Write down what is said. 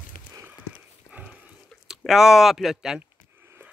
Bra, Plutten.